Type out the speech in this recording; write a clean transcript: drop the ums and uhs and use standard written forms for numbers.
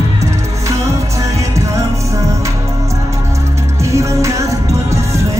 소프트하게 감싸 입안 가득 번진.